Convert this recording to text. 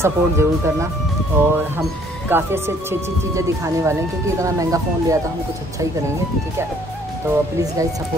Support ज़रूर करना। और हम काफ़ी अच्छी अच्छी अच्छी चीज़ें दिखाने वाले हैं, क्योंकि इतना महंगा फ़ोन लिया तो हम कुछ अच्छा ही करेंगे, ठीक है। तो please guys support.